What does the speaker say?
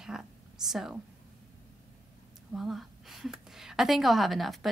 Hat. So voila. I think I'll have enough, but